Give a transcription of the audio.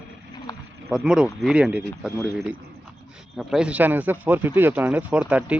13 వీడి అండి ఇది, 13 వీడి. ఇంకా ప్రైస్ విషయానికి వస్తే 450 చెప్తానండి, 430.